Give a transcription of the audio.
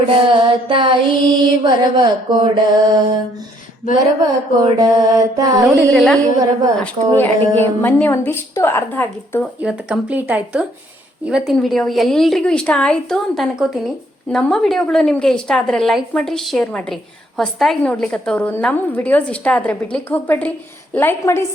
ತಾಯಿ ವರವ ಕೊಡ, ವರವ ಕೊಡ ತಾಯಿ. ನೋಡಿದ್ರಲ್ಲ, ವರವ ಅಷ್ಟಮಿ ಅಡಿಗೆ ಮೊನ್ನೆ ಒಂದಿಷ್ಟು ಅರ್ಧ ಆಗಿತ್ತು, ಇವತ್ತು ಕಂಪ್ಲೀಟ್ ಆಯಿತು. ಇವತ್ತಿನ ವಿಡಿಯೋ ಎಲ್ರಿಗೂ ಇಷ್ಟ ಆಯಿತು ಅಂತ ಅನ್ಕೋತೀನಿ. ನಮ್ಮ ವಿಡಿಯೋಗಳು ನಿಮಗೆ ಇಷ್ಟ ಆದರೆ ಲೈಕ್ ಮಾಡಿರಿ, ಶೇರ್ ಮಾಡಿರಿ. ಹೊಸದಾಗಿ ನೋಡ್ಲಿಕ್ಕತ್ತವರು ನಮ್ಮ ವಿಡಿಯೋಸ್ ಇಷ್ಟ ಆದರೆ ಬಿಡ್ಲಿಕ್ಕೆ ಹೋಗ್ಬೇಡ್ರಿ, ಲೈಕ್ ಮಾಡಿ.